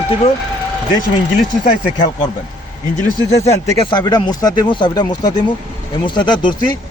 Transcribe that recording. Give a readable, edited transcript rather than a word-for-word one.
দিব। যে সময় ইঞ্জিন সুইচ আইছে খেয়াল করবেন, ইঞ্জিন সুইচ আইছে এন থেকে চাবিটা মুস্তা দিব, চাবিটা মুস্তা দিব, এই মুস্তাটা ধরছি।